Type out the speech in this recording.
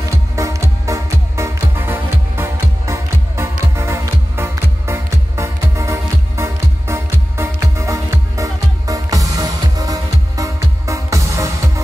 (no speech)